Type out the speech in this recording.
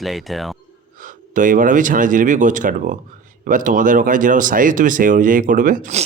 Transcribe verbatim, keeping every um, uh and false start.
Later. তো এবার আমি ছানা জিলিপি গোছ কাটবো। এবার তোমাদের ওখানে যেরকম সাইজ তুমি সেই অনুযায়ী করবে।